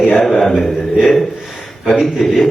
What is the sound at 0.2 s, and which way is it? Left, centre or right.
Speech, centre.